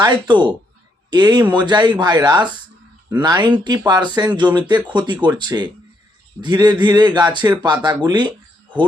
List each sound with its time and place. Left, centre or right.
0.0 s speech: centre